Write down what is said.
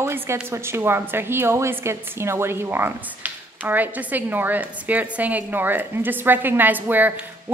Always gets what she wants, or he always gets, you know, what he wants. All right, just ignore it. Spirit saying ignore it, and just recognize where